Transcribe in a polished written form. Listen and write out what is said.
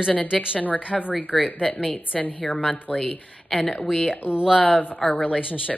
There's an addiction recovery group that meets in here monthly, and we love our relationship.